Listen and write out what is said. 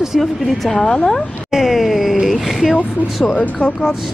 Dus die hoef ik niet te halen. Hey, geel voedsel, een krokant.